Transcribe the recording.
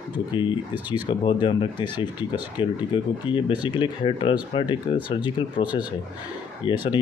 जो कि इस चीज़ का बहुत ध्यान रखते हैं, सेफ्टी का, सिक्योरिटी का, क्योंकि ये बेसिकली एक हेयर ट्रांसप्लांट एक सर्जिकल प्रोसेस है। ये ऐसा नहीं।